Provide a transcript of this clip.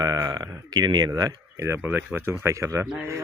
কিনে নিয়ে যায়। এই যে আপনারা দেখতে পাচ্ছেন পাইকাররা।